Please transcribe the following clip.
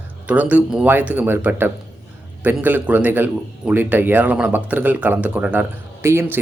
தொடர்ந்து 3000க்கும் மேற்பட்ட பெண்கள், குழந்தைகள் உள்ளிட்ட ஏராளமான பக்தர்கள் கலந்து கொண்டனர். டிஎன்.